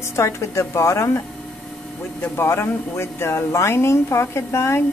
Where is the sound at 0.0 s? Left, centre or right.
Left.